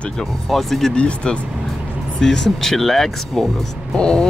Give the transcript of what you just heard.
Oh, sie genießt das. Sie ist im Chillax-Modus. Oh.